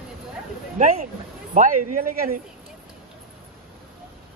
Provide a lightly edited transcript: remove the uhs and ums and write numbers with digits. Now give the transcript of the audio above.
नहीं भाई, रियल है क्या नहीं?